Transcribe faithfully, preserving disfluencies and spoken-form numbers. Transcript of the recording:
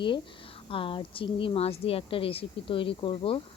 আর চিংড়ি মাছ দিয়ে একটা রেসিপি তৈরি করব।